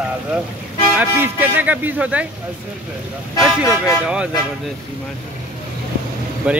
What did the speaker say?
Piece कितने का piece होता है? 80 रुपये का। और ज़बरदस्त।